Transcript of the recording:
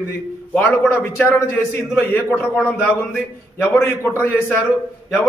వాళ్ళు కూడా విచారణ చేసి ఇందులో ఏ కుట్ర కోణం దాగుంది, ఎవరు ఈ కుట్ర చేశారు, ఎవరు.